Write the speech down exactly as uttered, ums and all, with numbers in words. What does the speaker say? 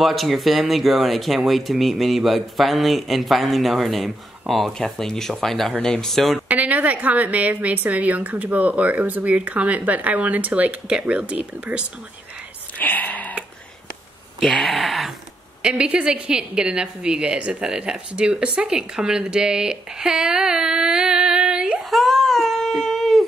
Watching your family grow, and I can't wait to meet Minibug finally and finally know her name. Oh, Kathleen, you shall find out her name soon. And I know that comment may have made some of you uncomfortable, or it was a weird comment, but I wanted to like get real deep and personal with you guys. Yeah. Yeah. And because I can't get enough of you guys, I thought I'd have to do a second comment of the day. Hey! Hi!